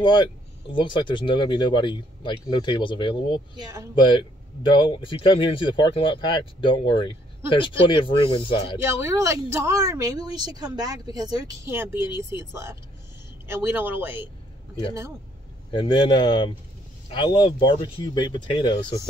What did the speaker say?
Lot looks like there's no gonna be nobody, like no tables available. Yeah. But don't, if you come here and see the parking lot packed, don't worry. There's plenty of room inside. Yeah, we were like, darn, maybe we should come back because there can't be any seats left. And we don't want to wait. But no. And then I love barbecue baked potatoes. So